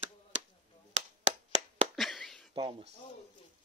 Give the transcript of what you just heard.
Palmas.